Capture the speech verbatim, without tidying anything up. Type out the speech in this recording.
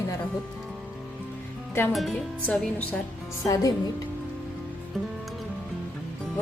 घेणार आहोत. त्यामध्ये चवीनुसार साधे मीठ.